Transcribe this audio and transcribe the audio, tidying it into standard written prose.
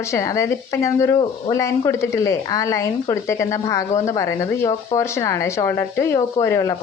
അതായത് ഇപ്പം ഞാനൊരു ലൈൻ കൊടുത്തിട്ടില്ലേ, ആ ലൈൻ കൊടുത്തേക്കുന്ന ഭാഗം എന്ന് പറയുന്നത് യോക്ക് പോർഷനാണ്, shoulder to yoke വരെയുള്ള.